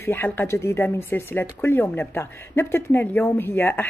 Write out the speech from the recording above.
في حلقة جديدة من سلسلة كل يوم نبتة. نبتتنا اليوم هي.